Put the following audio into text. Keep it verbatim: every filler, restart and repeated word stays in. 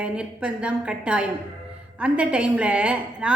நிர்பந்தம், கட்டாயம். அந்த டைமில் நான்.